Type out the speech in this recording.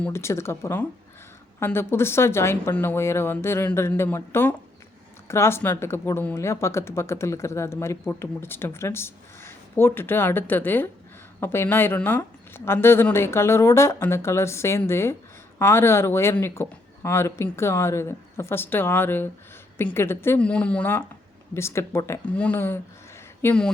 முடித்ததுக்கப்புறம் அந்த புதுசாக ஜாயின் பண்ண ஒயரை வந்து ரெண்டு ரெண்டு மட்டும் கிராஸ் நாட்டுக்கு போடுவோம் இல்லையா, பக்கத்து பக்கத்தில் இருக்கிறது, அது மாதிரி போட்டு முடிச்சிட்டேன் ஃப்ரெண்ட்ஸ். போட்டுட்டு அடுத்தது அப்போ என்ன ஆயிரும்னா அந்த இதனுடைய கலரோடு அந்த கலர் சேர்ந்து 6 6 ஒயர் நிற்கும். 6 பிங்க்கு 6 இது. ஃபஸ்ட்டு 6 பிங்க் எடுத்து 3 3 பிஸ்கட் போட்டேன். 3 3.